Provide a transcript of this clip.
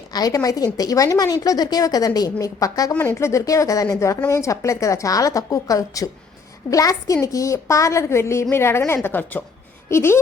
Item అయితే ఇంతే. ఇవన్నీ మన ఇంట్లో దొరికేవే కదండి, మీకు పక్కాగా మన ఇంట్లో దొరికేవే కదా, నేను దొరకడం ఏం చెప్పలేదు కదా. చాలా తక్కువ ఖర్చు. గ్లాస్ స్కిన్కి పార్లర్కి వెళ్ళి మీరు అడగని ఎంత ఖర్చు. ఇది.